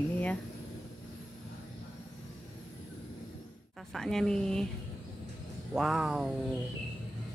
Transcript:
Ini ya. Sasaknya nih. Wow.